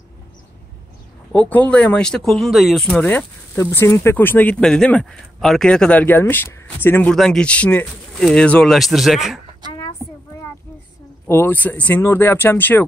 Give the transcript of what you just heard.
O kol dayama işte, kolunu dayıyorsun oraya. Tabi bu senin pek hoşuna gitmedi değil mi? Arkaya kadar gelmiş. Senin buradan geçişini zorlaştıracak. Nasıl bu yapıyorsun? O senin orada yapacağın bir şey yok.